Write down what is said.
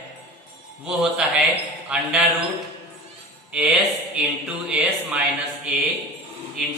वो होता है under root s into s minus a।